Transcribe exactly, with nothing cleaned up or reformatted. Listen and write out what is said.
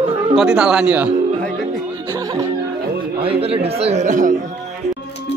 कति ताल खाने हो? ढुस्सै भएर।